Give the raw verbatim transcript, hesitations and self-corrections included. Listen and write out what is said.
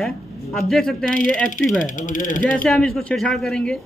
आप देख सकते हैं ये एक्टिव है। जैसे हम इसको छेड़छाड़ करेंगे।